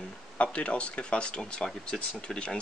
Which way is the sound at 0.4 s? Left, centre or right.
Left.